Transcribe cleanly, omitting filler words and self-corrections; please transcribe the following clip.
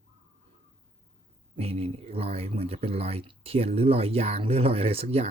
นี่นี่รอยเหมือนจะเป็นรอยเทียนหรือรอยยางหรือรอยอะไรสักอย่าง